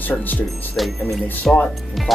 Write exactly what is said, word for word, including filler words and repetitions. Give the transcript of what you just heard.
Certain students, they, I mean, they saw it in class.